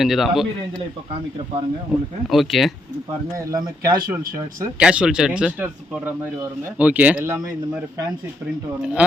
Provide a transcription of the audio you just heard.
Range தான். கம்மி ரேஞ்சில் இப்போ காமிக்கிற பாருங்க உங்களுக்கு. இது பாருங்க, எல்லாமே casual shirts. Casual shirts. Youngsters போடுற மாதிரி வருங்க. எல்லாமே இந்த மாதிரி ஃபேன்சி பிரிண்ட் வருங்க.